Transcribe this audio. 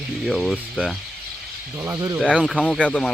কি অবস্থা। দলা ধরে। তো এখন খামোখা এত।